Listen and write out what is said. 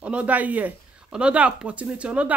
Another year, another opportunity, another.